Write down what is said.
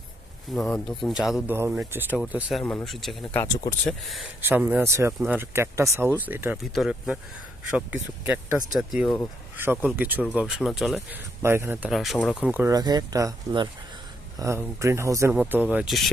নতুন জাত উদ্ভাবনের চেষ্টা করতেছে আর মানুষের যেখানে কাজও করছে। সামনে আছে আপনার ক্যাকটাস হাউস, এটার ভিতরে আপনার সবকিছু ক্যাকটাস জাতীয় সকল কিছুর গবেষণা চলে বা এখানে তারা সংরক্ষণ করে রাখে। একটা আপনার গ্রিন হাউসের মতো বা যে।